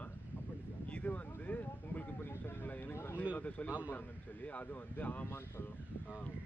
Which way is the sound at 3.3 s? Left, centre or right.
Left.